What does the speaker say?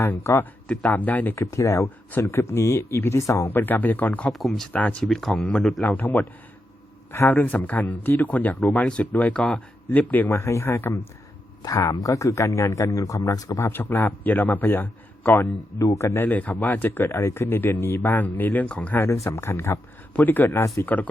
าง ก็ติดตามได้ในคลิปที่แล้ว ส่วนคลิปนี้ EP ที่ 2 เป็นการพยากรณ์ครอบคลุมชะตาชีวิตของมนุษย์เราทั้งหมด 5 เรื่องสำคัญที่ทุกคนอยากรู้มากที่สุดด้วยก็เรียบเรียงมาให้ 5 คำถามก็คือการงานการเงินความรักสุขภาพโชคลาภเดี๋ยวเรามาพยากรณ์ดูกันได้เลยครับว่าจะเกิดอะไรขึ้นในเดือนนี้บ้างในเรื่องของ 5 เรื่องสำคัญครับผู้ที่เกิดราศีกรก